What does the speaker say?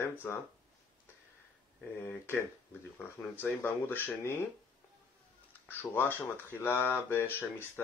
באמצע. כן, בדיוק. אנחנו נמצאים בעמוד השני, שורה שמתחילה בשמסתבר.